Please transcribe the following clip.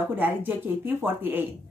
Aku dari JKT48.